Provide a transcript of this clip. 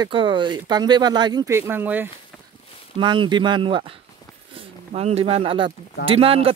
Ko pangbeba laging peknang we. Mang demand wa. Mang demand ala demand.